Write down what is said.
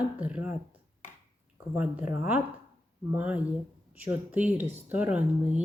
Квадрат. Квадрат має чотири сторони.